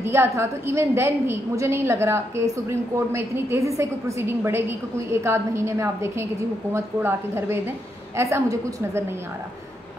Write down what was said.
दिया था, तो इवन then भी मुझे नहीं लग रहा कि सुप्रीम कोर्ट में इतनी तेज़ी से कोई प्रोसीडिंग बढ़ेगी कि कोई एक आध महीने में आप देखें कि जी हुकूमत को उड़ा के घर भेज दें, ऐसा मुझे कुछ नज़र नहीं आ रहा।